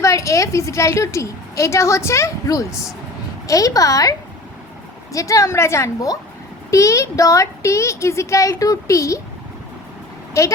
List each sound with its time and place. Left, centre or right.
0.0 s a woman's voice: left
5.1 s a woman's voice: left
10.4 s a woman's voice: left